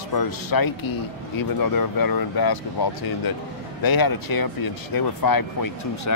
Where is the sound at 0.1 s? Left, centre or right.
Left.